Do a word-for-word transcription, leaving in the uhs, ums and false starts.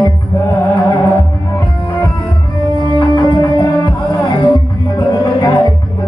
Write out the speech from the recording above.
(no speech)